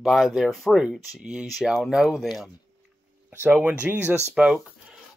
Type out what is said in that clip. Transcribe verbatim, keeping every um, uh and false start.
By their fruits ye shall know them. So when Jesus spoke